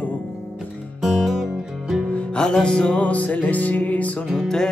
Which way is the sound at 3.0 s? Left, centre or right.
Left.